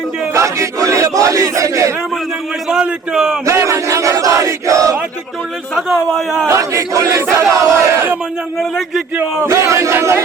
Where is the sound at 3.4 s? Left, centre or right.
Right.